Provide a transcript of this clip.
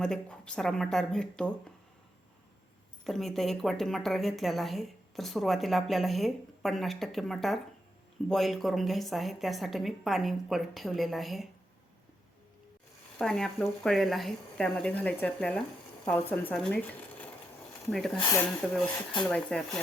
मध्ये खूप सारा मटार भेटतो. तर मी इथं एक वाटी मटार घेतलेला आहे. तर सुरुवातीला आपल्याला हे 50% मटार बॉईल करून घ्यायचं आहे. त्यासाठी मी पाणी उकळत ठेवलेलं आहे. पाणी आपलं उकळलेलं आहे. त्यामध्ये घालायचं आहे आपल्याला पाव चमचा मीठ. मीठ घातल्यानंतर व्यवस्थित हलवायचं आहे आपल्याला.